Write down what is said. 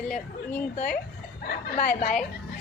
निघतोय. Bye bye.